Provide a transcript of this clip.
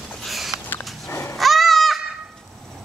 Ah!